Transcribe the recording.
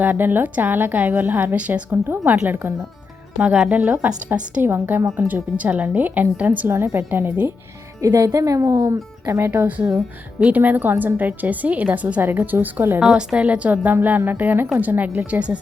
గార్డెన్లో చాలా కాయగూరలు హార్వెస్ట్ చేసుకుంటూ మాట్లాడుకుందాం. మా గార్డెన్లో ఫస్ట్ ఈ వంకాయ మొక్కను చూపించాలండి. ఎంట్రన్స్లోనే పెట్టాను ఇది. ఇదైతే మేము టమాటోస్ వీటి మీద కాన్సన్ట్రేట్ చేసి ఇది అసలు సరిగ్గా చూసుకోలేదు, వస్తాయిలే చూద్దాంలే అన్నట్టుగానే కొంచెం నెగ్లెక్ట్ చేసేసాను.